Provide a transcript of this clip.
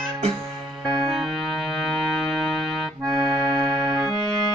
(no speech)